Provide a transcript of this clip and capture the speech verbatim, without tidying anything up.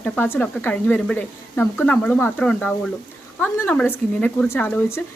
ഓട്ടപ്പാച്ചിലൊക്കെ കഴിഞ്ഞ് വരുമ്പോഴേ നമുക്ക് നമ്മൾ മാത്രമേ ഉണ്ടാവുള്ളൂ. അന്ന് നമ്മുടെ സ്കിന്നിനെ കുറിച്ച് ആലോചിച്ച്.